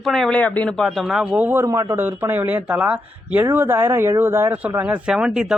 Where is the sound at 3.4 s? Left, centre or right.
Right.